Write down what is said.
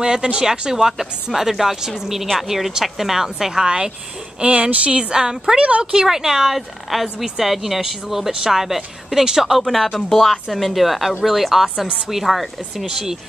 With, and she actually walked up to some other dogs she was meeting out here to check them out and say hi. And she's pretty low-key right now, as we said, you know, she's a little bit shy, but we think she'll open up and blossom into a really awesome sweetheart as soon as she